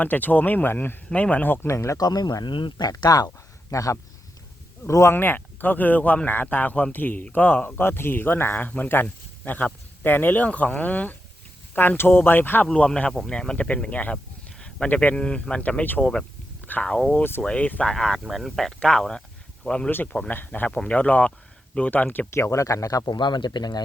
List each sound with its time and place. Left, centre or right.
0.0 s speech: left
1.1 s speech: left
2.0 s speech: left
5.1 s speech: left
7.8 s speech: left
12.7 s speech: centre
16.8 s speech: centre
20.2 s speech: left
22.3 s speech: left